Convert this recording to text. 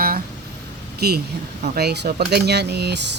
key. Okay, so pag ganyan is